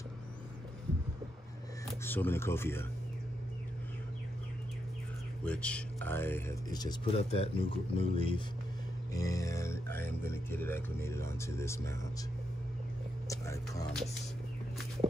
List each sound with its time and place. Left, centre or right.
1.9 s speech: centre
5.4 s speech: centre
13.3 s vehicle: centre